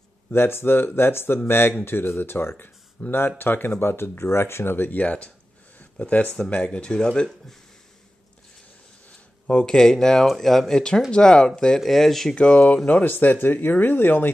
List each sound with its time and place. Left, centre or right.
0.3 s speech: left
5.8 s a sound: left
6.3 s speech: centre
9.5 s speech: centre
11.1 s speech: centre
11.8 s speech: centre
12.4 s speech: left